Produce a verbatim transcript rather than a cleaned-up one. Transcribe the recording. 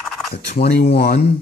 A twenty-one.